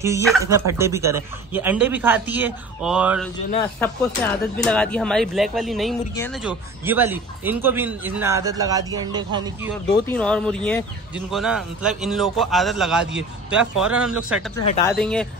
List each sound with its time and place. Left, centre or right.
0.0 s speech: centre
9.8 s speech: centre